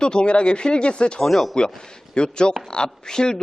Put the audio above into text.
또 동일하게 휠기스 전혀 없고요. 이쪽 앞 휠도